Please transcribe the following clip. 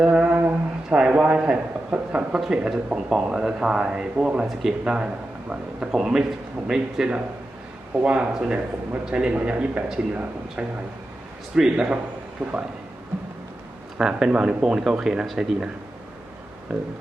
ถ่าย wide ถ่าย portrait อาจจะป่องๆอาจจะถ่ายพวก landscape ได้นะครับประมาณนี้แต่ผมไม่เซ็ตละ เพราะว่าส่วนใหญ่ผมก็ใช้เลนส์ระยะ 28 ชินแล้วผมใช้ถ่าย street นะครับทั่วไป เป็นวางนิ้วโป้งนี่ก็โอเคนะ ใช้ดีนะ เออ